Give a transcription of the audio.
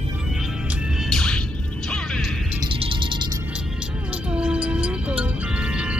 Ito.